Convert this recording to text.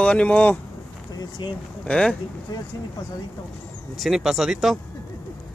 Ánimo. Estoy al 100. ¿Eh? Estoy al 100 y pasadito. ¿100 y pasadito?